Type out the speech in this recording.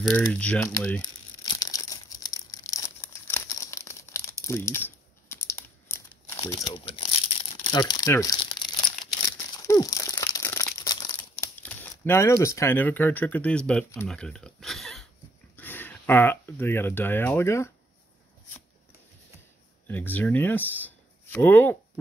Very gently. Please. Please open. Okay, there we go. Woo. Now, I know there's kind of a card trick with these, but I'm not going to do it. They got a Dialga, an Xerneas. Oh,